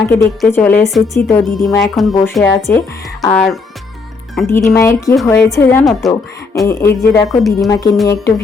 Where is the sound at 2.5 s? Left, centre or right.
Centre.